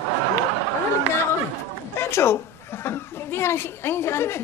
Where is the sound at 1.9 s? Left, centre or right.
Left.